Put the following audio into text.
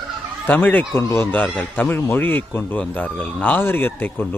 தமிழை கொண்டு வந்தார்கள், தமிழ் மொழியை கொண்டு வந்தார்கள், நாகரிகத்தை கொண்டு